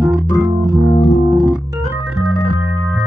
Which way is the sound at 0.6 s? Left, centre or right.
Centre.